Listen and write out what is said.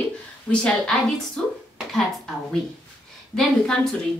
We shall add it to cut away. Then we come to